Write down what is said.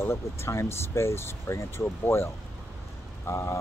It with time, space, bring it to a boil.